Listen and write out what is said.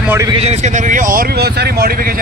Modification इसके अंदर और भी बहुत सारी मॉडिफिकेशन।